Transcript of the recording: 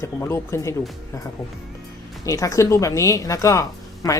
ดี๋ยวผมมารูปขึ้นให้ดูนะครับผม นี่ถ้าขึ้นรูปแบบนี้แล้วก็หมาย